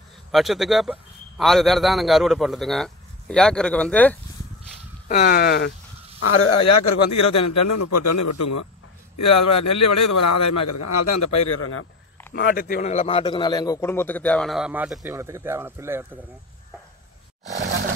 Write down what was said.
வருஷத்துக்கு 6 தடவை தான் நாங்கள் அறுவடை பண்ணுறதுங்க. ஏக்கருக்கு வந்து 6 ஏக்கருக்கு வந்து 25 டன்னு 30 டன்னு வெட்டுங்க. இது அது நெல்லை விட இது ஒரு ஆதாயமாக இருக்குதுங்க. அதனால தான் இந்த பயிரிடுறோங்க. மாட்டு தீவனங்களை மாட்டுக்கு எங்கள் குடும்பத்துக்கு தேவையான மாட்டு தீவனத்துக்கு தேவையான பிள்ளை எடுத்துக்கிறோங்க.